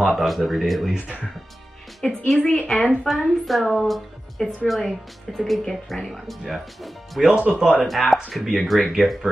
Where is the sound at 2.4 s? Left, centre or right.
Left.